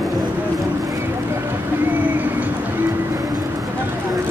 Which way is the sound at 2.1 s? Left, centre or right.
Right.